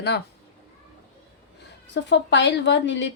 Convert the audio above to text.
So for pile 1 ಇಲ್ಲಿ.